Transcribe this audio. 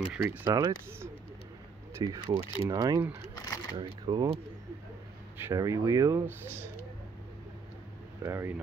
Fruit salads, 2.49. Very cool. Cherry wheels, very nice.